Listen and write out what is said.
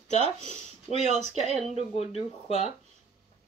Och jag ska ändå gå och duscha.